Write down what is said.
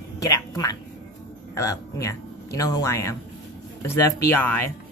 Get out, come on. Hello, yeah, you know who I am. This is the FBI.